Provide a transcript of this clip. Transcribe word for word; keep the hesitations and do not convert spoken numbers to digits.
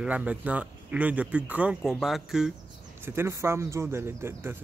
Là maintenant, l'un des plus grands combats que certaines femmes ont dans, dans, dans,